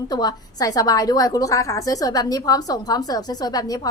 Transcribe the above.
ตัวใส่สบายด้วยคุณลูกค้าค่ะสวยๆแบบนี้พร้อมส่งพร้อมเสิร์ฟสวยๆแบบนี้พร้อม